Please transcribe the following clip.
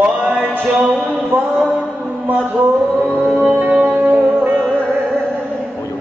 Hoài trong vắng mà thôi.